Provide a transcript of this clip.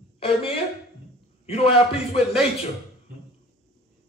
Amen. You don't have peace with nature.